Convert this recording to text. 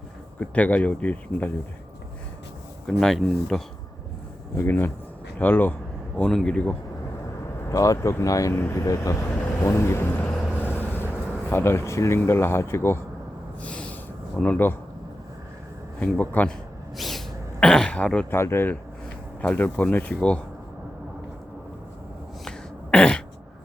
끝에가 여기 있습니다. 여기 끝나 있는도 여기는 절로 오는 길이고 저쪽 나 있는 길에서 오는 길입니다. 다들 힐링들 하시고 오늘도 행복한 하루 잘들 보내시고.